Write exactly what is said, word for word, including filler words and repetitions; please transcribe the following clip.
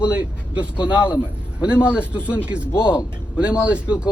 Були досконалими, вони мали стосунки з Богом, вони мали спілкування.